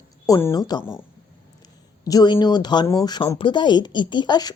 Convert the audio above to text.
অন্যতম। জৈন ধর্ম সম্প্রদায়ের ইতিহাস।